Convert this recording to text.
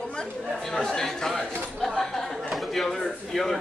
In our state ties. But the other.